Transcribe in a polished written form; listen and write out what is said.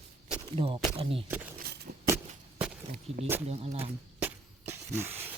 ดอกอันนี้ ดอกขี้เหล็กเหลืองอร่าม